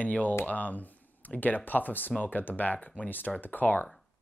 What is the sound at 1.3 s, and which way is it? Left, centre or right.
Speech, left.